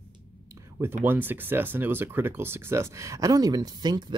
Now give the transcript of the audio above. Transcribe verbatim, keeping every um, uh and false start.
With one success, and it was a critical success. I don't even think that.